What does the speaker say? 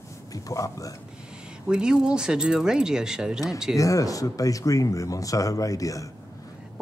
Be put up there. Well, you also do a radio show, don't you? Yes, the Beige Green Room on Soho Radio.